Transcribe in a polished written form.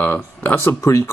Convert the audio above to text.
That's a pretty